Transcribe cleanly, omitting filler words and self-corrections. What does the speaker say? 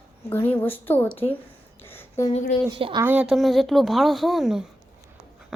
ઘણી વસ્તુ હતી તે નીકળી ગઈ છે. અહીંયા તમે જેટલું ભાળો છો ને.